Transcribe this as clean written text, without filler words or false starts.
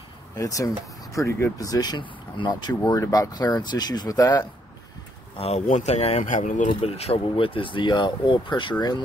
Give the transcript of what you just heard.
It's in pretty good position. I'm not too worried about clearance issues with that. One thing I am having a little bit of trouble with is the oil pressure inlet.